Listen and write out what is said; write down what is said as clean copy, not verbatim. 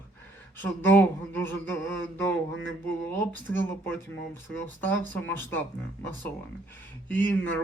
Що довго, дуже довго не було обстрілу, потім обстріл стався масштабний, масований. І